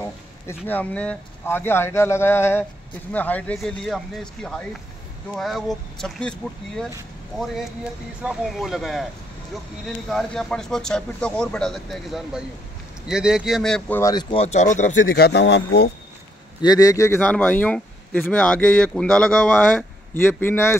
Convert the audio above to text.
इसमें हमने आगे हाइड्रा लगाया है। इसमें हाइड्रे के लिए हमने इसकी हाइट जो है वो 26 फुट की है और एक ये तीसरा बूम वो लगाया है जो कीले निकाल के अपन इसको 6 फीट तक और बढ़ा सकते हैं किसान भाइयों। ये देखिए, मैं आपको एक बार इसको चारों तरफ से दिखाता हूँ आपको। ये देखिए किसान भाइयों, इसमें आगे ये कुंदा लगा हुआ है, ये पिन है।